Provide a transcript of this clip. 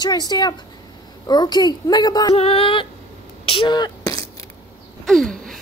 Try to stay up. Okay, Mega Punch.